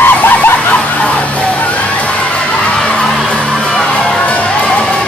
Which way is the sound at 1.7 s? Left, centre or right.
Left.